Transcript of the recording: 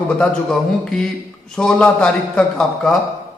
बता चुका हूं कि 16 तारीख तक आपका।